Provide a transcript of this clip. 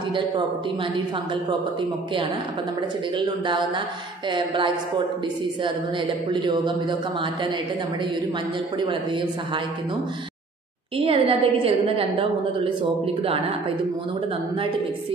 Bacterial പ്രോപ്പർട്ടിയും anti fungal പ്രോപ്പർട്ടിയും ഒക്കെയാണ്. അപ്പം നമ്മുടെ ചെടികളിൽ ഉണ്ടാകുന്ന black spot disease, അതുപോലെ ഇലപ്പുള്ളി രോഗം, ഇതൊക്കെ മാറ്റാനായിട്ട് നമ്മുടെ ഈ ഒരു മഞ്ഞൾപ്പൊടി വളരെയധികം സഹായിക്കുന്നു. ഇനി അതിനകത്തേക്ക് ചേർക്കുന്ന രണ്ടോ മൂന്നോ തുള്ളി സോപ്പ് ലിക്വിഡാണ്. അപ്പോൾ ഇത് മൂന്നും കൂടെ നന്നായിട്ട് മിക്സ്